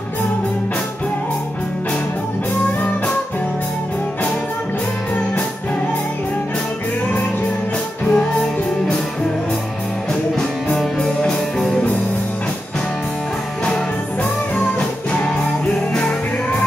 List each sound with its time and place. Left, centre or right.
8.0 s music: left
11.0 s music: centre
14.5 s music: centre